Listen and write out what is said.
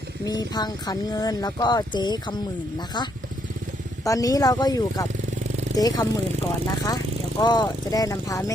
มีพังขันเงินแล้วก็เจ๊คำหมื่นนะคะ ตอนนี้เราก็อยู่กับ เจ๊คำหมื่นก่อนนะคะ เดี๋ยวก็จะได้นำพาแม่